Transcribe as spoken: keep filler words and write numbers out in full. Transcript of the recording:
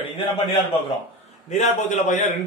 இதை நம்ம நீரார் பார்க்குறோம். நீரார் பகுதியில் பார்த்தீங்கன்னா ரெண்டு.